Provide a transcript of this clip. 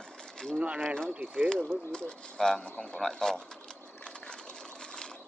Loại này nó chỉ thế rồi mất thôi. Vâng, nó không có loại to.